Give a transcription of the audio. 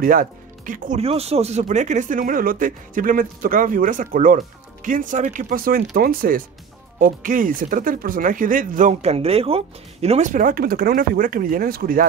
Qué curioso, se suponía que en este número de lote simplemente tocaban figuras a color. ¿Quién sabe qué pasó entonces? Ok, se trata del personaje de Don Cangrejo y no me esperaba que me tocara una figura que brillara en la oscuridad.